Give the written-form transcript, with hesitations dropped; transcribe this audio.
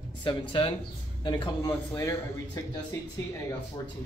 710. Then a couple months later, I retook the SAT and I got 14.